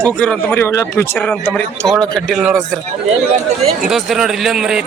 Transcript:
ತೂಕ ಇರುವಂತ ಮರಿ, ಒಳ್ಳೆ ಫ್ಯೂಚರ್ ಅಂತ ಮರಿ, ತಗೊಳಕ್ ಅಡ್ಡಿಲ್ಲ ನೋಡೋಸ್ತ್ರ ದೋಸ್ತರು. ನೋಡ್ರಿ, ಇಲ್ಲೊಂದ್ ಮರಿ.